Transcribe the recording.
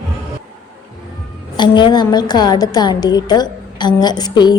അങ്ങനെ നമ്മൾ കാട് താണ്ടിയിട്ട് അങ്ങ് സ്പേസ്.